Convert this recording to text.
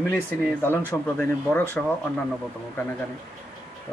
Family chini Dalong somprodaini borok soho onnanno bo tongo gana gani.